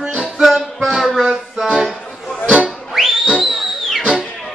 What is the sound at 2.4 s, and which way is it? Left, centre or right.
Music, right.